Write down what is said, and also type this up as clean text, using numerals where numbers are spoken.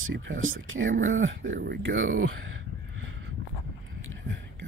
See past the camera. There we go.